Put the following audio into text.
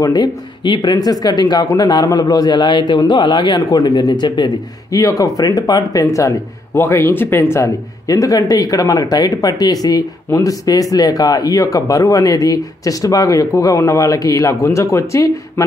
అనుకోండి, ఈ princess cutting కాకుండా నార్మల్ బ్లౌజ్ ఎలా అయితే ఉందో అలాగే అనుకోండి మీరు. నేను చెప్పేది ఈ యొక్క ఫ్రంట్ పార్ట్ పెంచాలి, 1 ఇంచు పెంచాలి. ఎందుకంటే ఇక్కడ మనకు టైట్ పట్టేసి ముందు స్పేస్ లేక ఈ యొక్క బరువు అనేది చెస్ట్ భాగం ఎక్కువగా ఉన్న వాళ్ళకి ఇలా గుంజకొచ్చి మన.